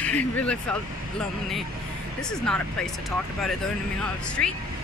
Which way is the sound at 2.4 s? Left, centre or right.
Centre.